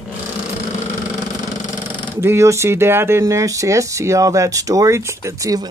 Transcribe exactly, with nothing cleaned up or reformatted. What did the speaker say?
Do you see that in there, sis? See all that storage? It's even